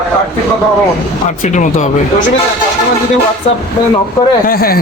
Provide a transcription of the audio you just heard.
8 fit মতো হবে মনে হয়। 8 ফিটের মতো হবে। অসুবিধা, কাস্টমার যদি হোয়াটসঅ্যাপ নক করে। হ্যাঁ।